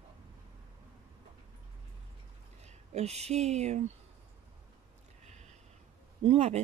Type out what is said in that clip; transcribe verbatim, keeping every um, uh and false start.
Și nu avem.